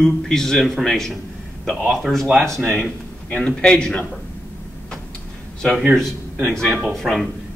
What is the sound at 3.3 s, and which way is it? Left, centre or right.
Speech, centre.